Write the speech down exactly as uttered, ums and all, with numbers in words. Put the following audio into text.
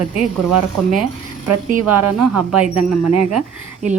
ಗುರುವಾರಕ್ಕೊಮ್ಮೆ ಪ್ರತಿ ವಾರನೂ ಹಬ್ಬ ಇದ್ದಂಗೆ ನಮ್ಮ ಮನ್ಯಾಗ. ಇಲ್ಲಿ.